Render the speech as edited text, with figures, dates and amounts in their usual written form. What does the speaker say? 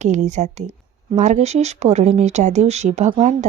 केली जाते. मार्गशीर्ष पौर्णिमेच्या दिवशी भगवान.